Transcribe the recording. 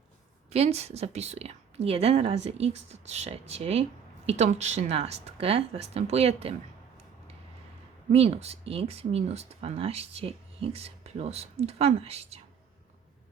Więc zapisuję 1 razy x do trzeciej i tą trzynastkę zastępuję tym. Minus x minus 12x plus 12.